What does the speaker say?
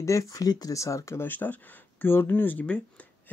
Filtresi arkadaşlar. Gördüğünüz gibi.